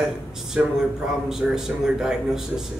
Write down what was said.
Similar problems or a similar diagnosis.